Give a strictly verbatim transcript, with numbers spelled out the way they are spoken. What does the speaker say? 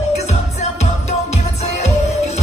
'Cause Uptown Funk don't give it to you.